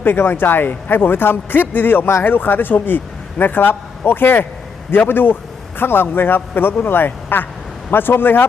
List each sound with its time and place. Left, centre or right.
0.0 s a man's voice: left